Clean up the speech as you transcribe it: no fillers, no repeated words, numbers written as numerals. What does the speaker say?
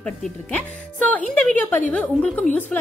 படுத்திட்டு இருக்கேன். ஸோ இந்த வீடியோ பதிவு உங்களுக்கும் யூஸ்ஃபுல்லா